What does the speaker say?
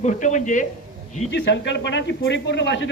गोष्ट म्हणजे ही जी संकल्पना ती परिपूर्ण वासुदेव.